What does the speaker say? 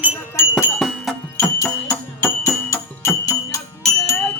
கூட.